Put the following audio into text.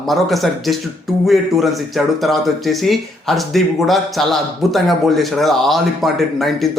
మరొకసారి just 2 runs ఇచ్చాడు. తర్వాత వచ్చేసి హర్ష్దీప్ కూడా చాలా అద్భుతంగా బౌల్ చేశాడు కదా. All important 19th.